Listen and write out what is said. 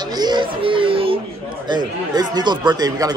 Hey, it's Nico's birthday. We gotta go.